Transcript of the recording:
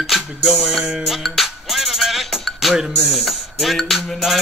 Keep it going. Wait a minute. Wait a minute. Even I.